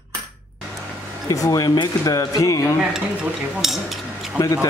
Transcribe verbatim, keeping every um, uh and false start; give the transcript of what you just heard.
If we make the pin, make the